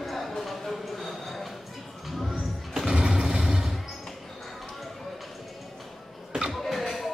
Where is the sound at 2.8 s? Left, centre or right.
Centre.